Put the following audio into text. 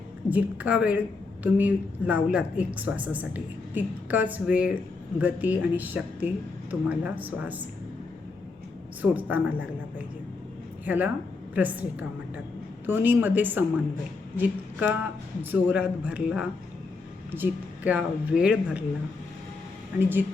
जितका वेळ तुम्ही लावलात एक श्वासासाठी, तितकाच वेळ, गती आणि शक्ती तुम्हाला श्वास सोडताना लागला पाहिजे. ह्याला भस्त्रिका म्हणतात. दोन्हीमध्ये समन्वय, जितका जोरात भरला, जितका वेळ भरला आणि.